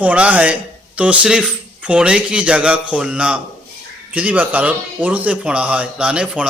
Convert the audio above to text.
फोड़ा है तो सिर्फ ফোড়ে কি জায়গা খোলনা। যদি বা কারোর উরুতে ফোড়া হয়, রানে ফোড়া।